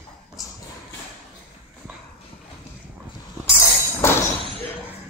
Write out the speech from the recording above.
(no speech)